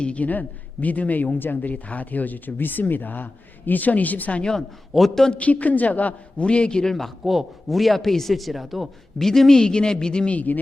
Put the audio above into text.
이기는 믿음의 용장들이 다 되어질 줄 믿습니다. 2024년 어떤 키 큰 자가 우리의 길을 막고 우리 앞에 있을지라도 믿음이 이기네, 믿음이 이기네.